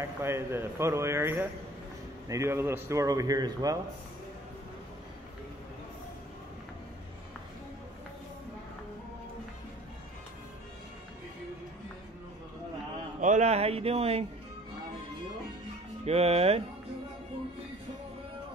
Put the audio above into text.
Back by the photo area. They do have a little store over here as well. Hola, how you doing? Good.